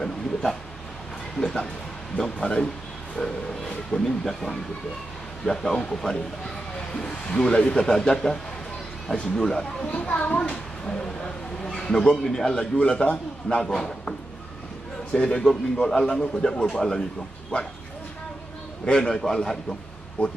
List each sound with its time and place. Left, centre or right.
0.0 s a sound: centre
1.4 s a man's voice: centre
9.8 s a child's voice: left
10.5 s a man's voice: centre
12.7 s a man's voice: left
13.7 s speech: centre
15.1 s a man's voice: centre
19.0 s speech: centre
20.2 s a child's voice: left